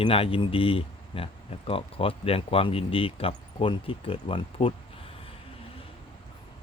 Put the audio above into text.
น่ายินดีนะแล้วก็ขอแสดงความยินดีกับคนที่เกิดวันพุธ